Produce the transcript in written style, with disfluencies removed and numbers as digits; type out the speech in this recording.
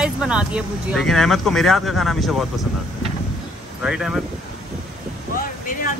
बना दिए भुजिया। लेकिन अहमद को मेरे हाथ का खाना हमेशा बहुत पसंद आता है, राइट अहमद? और मेरे हाथ।